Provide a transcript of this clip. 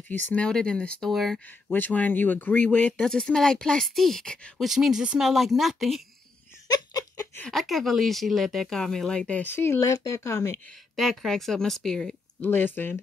If you smelled it in the store, which one you agree with? Does it smell like plastique? Which means it smells like nothing. I can't believe she left that comment like that. She left that comment. That cracks up my spirit. Listen.